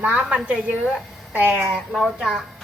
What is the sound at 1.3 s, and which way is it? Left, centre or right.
Speech, right.